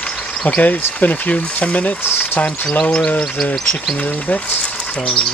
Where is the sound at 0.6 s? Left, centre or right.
Left.